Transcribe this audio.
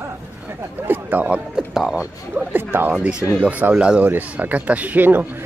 ¿Dónde estaban? ¿Dónde estaban? ¿Dónde estaban? Dicen los habladores. Acá está lleno.